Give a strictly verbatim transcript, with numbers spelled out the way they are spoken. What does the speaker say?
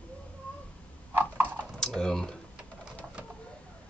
Um,